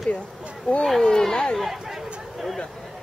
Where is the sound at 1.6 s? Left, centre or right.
Centre.